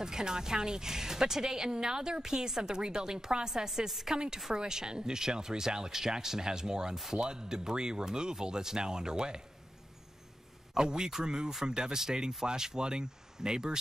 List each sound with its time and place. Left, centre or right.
0.0 s a woman's voice: right
10.7 s a woman's voice: right